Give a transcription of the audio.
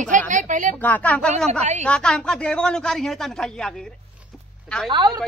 नहीं, पहले काका हमका देबो न करी है तनख्वाह आगे। और।